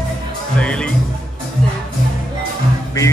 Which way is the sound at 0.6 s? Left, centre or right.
Centre.